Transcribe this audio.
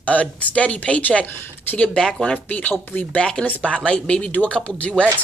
a steady paycheck to get back on her feet, hopefully back in the spotlight, maybe do a couple duets.